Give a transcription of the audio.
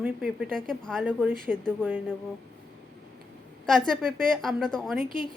আমি পেঁপেটাকে ভালো করে সেদ্ধ করে নেব। কাঁচা পেঁপে আমরা তো অনেকেই।